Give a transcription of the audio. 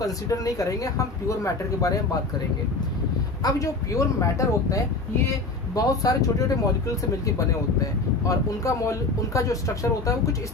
Consider नहीं करेंगे, हम प्योर मैटर के बारे में बात करेंगे। अब जो प्योर मैटर होता है ये बहुत सारे छोटे छोटे मॉलिक्यूल से मिलकर बने होते हैं और उनका जो स्ट्रक्चर होता है वो कुछ इस